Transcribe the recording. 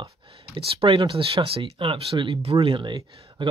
It's sprayed onto the chassis absolutely brilliantly.